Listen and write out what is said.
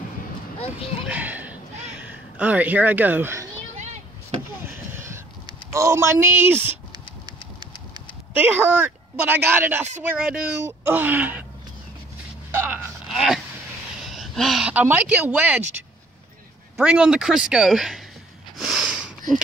Okay. All right, here I go. Oh, my knees. They hurt, but I got it. I swear I do. I might get wedged. Bring on the Crisco.